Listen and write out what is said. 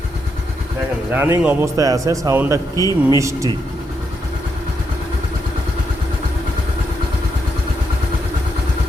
দেখেন রানিং অবস্থায় আছে, সাউন্ডটা কি মিষ্টি।